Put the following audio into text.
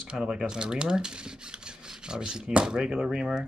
Kind of like as my reamer. Obviously you can use a regular reamer.